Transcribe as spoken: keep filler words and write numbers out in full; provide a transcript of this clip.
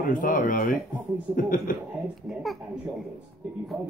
Who's that, right? Properly supporting your head, neck and shoulders. If you find